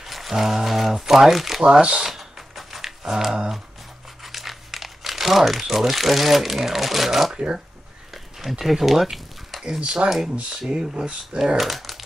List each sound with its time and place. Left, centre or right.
0.0 s speech: centre
1.6 s speech: centre
2.0 s a sound: centre
3.3 s speech: centre
8.1 s a sound: centre
9.8 s speech: centre
10.0 s speech: centre